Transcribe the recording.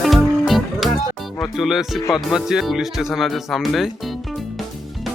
আমরা চলে এসেছি পাদমাচি পুলিশ স্টেশন আছে সামনেই।